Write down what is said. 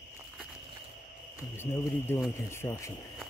There was nobody doing construction.